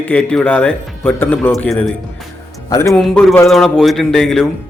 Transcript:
കയറ്റി വിടാതെ പെട്ടെന്ന് ബ്ലോക്ക് ചെയ്തത്. അതിനു മുമ്പ് ഒരുപാട് തവണ പോയിട്ടുണ്ടെങ്കിലും.